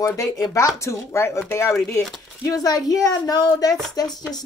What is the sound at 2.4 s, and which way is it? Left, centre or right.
Speech, left.